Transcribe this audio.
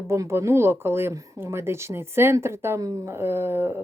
Бомбануло, коли медичний центр там.